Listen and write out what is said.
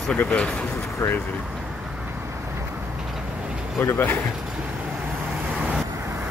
Look at this. This is crazy. Look at that.